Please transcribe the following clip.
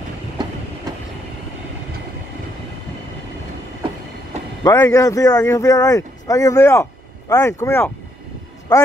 Ryan, get here, Ryan, get here, Ryan. Ryan, get here. Ryan, come here. Ryan.